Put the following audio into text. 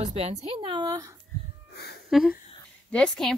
Bands. Hey, Nala. This came